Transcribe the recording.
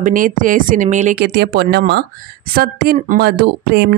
അഭിനേത്രിയായി സിനിമയിലേക്കെത്തിയ Ponnamma Sathyan, Madhu, Prem.